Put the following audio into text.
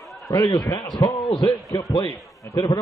Redinger's pass falls incomplete. Intended for